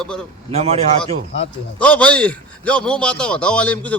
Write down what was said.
બરાબર. ના મારી સાચું. સાચું. તો ભાઈ જો હું માતા વધાવો આલી એમ કીધું.